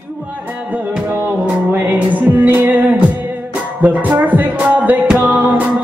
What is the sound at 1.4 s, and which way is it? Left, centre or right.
Music, right.